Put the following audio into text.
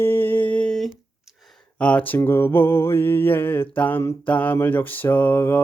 아 친구 보이에 땀땀을 적셔.